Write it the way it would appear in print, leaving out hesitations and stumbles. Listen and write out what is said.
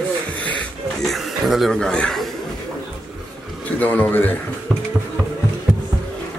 Yeah, that little guy. What you doing over there?